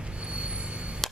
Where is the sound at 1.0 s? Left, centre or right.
Centre.